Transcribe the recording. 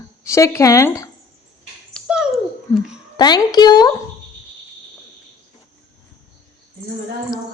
Shake hand. Thank you.